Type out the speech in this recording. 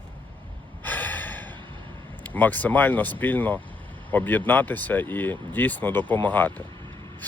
Максимально спільно об'єднатися і дійсно допомагати.